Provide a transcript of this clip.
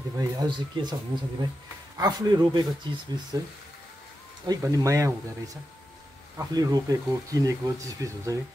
साथीभाइ, आज चाहिँ के छ भन्नु साथीभाइ, आफूले रोपेको चिजबिज चाहिँ अलिक भन्ने माया हुँदो रहेछ। आफूले रोपेको किनेको चिजबिज हुन्छ नि।